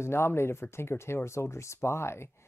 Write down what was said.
Was nominated for Tinker Tailor Soldier Spy.